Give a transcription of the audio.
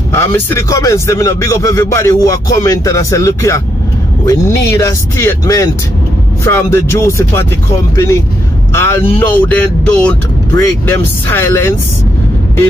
And I see the comments, them, you know, big up everybody who are comment and I say, look here, we need a statement from the Juici Patty Company. I know they don't break them silence. In